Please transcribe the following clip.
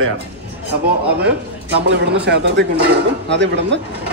അപ്പോൾ അത് നമ്മൾ ഇവിടുന്ന് ക്ഷേത്രത്തിൽ കൊണ്ടു കൊടുക്കും. അത് ഇവിടുന്ന്.